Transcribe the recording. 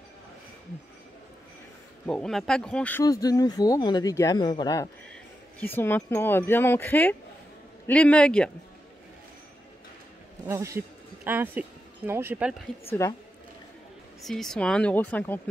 Bon, on n'a pas grand-chose de nouveau, mais on a des gammes, voilà, qui sont maintenant bien ancrées. Les mugs. Alors, j'ai... Ah, c'est... Non, j'ai pas le prix de ceux-là. Si, ils sont à 1,59 €.